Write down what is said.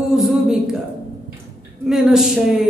বিকা মিনাশ।